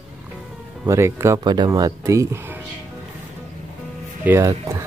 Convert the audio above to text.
Mereka pada mati. Lihat.